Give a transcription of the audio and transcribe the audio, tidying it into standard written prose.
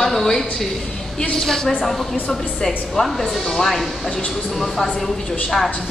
Boa noite. E a gente vai conversar um pouquinho sobre sexo. Lá no Gazeta Online, a gente costuma fazer um videochat.